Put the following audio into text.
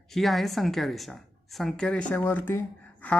ही आहे संख्या रेषा. संख्या रेषेवरती हा.